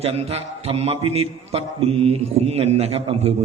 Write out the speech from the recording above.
จันทธรรมพินิจวัดบึงขุมเงินนะครับอำเภอเมือง